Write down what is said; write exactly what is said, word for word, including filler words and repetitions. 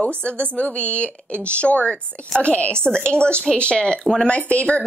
Most of this movie in shorts. Okay, so The English Patient, one of my favorite